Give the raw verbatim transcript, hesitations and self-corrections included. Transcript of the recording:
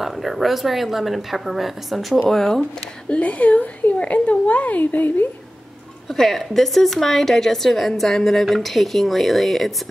Lavender, rosemary, lemon, and peppermint essential oil. Lou, you are in the way, baby. Okay, this is my digestive enzyme that I've been taking lately. It's